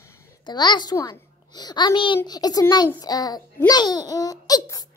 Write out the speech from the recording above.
The last one. I mean, it's a ninth, eighth.